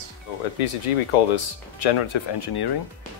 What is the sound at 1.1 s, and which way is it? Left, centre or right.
Speech, left.